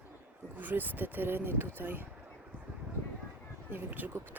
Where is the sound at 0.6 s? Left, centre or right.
Right.